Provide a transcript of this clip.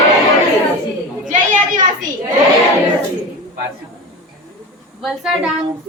જય આદિવાસી. Valsad Dang.